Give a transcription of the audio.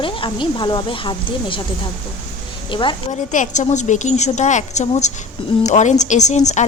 আমি ভালোভাবে হাত দিয়ে মেশাতে থাকবো। এবার এতে 1 চামচ বেকিং সোডা, 1 চামচ অরেঞ্জ এসেন্স আর